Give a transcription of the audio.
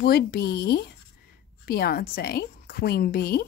Would be Beyonce, Queen Bee.